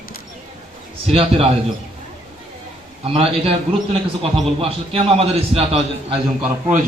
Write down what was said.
সিরাতের আয়োজন, আমরা এটার গুরুত্ব নিয়ে কিছু কথা বলবো। আসলে কেন আমাদের এই সিরাত আয়োজন করা প্রয়োজন।